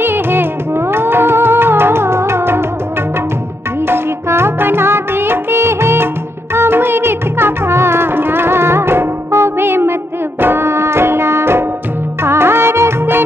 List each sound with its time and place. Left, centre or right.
0.0 s music: right
3.8 s music: right